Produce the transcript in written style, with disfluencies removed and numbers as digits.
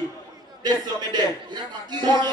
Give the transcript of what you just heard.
This one me there. Yeah, man.